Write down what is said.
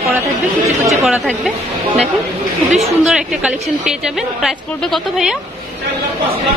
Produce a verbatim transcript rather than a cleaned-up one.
করা থাকবে, কুচি কুচি করা থাকবে। দেখেন খুবই সুন্দর একটা কালেকশন পেয়ে যাবেন। প্রাইস পড়বে কত ভাইয়া?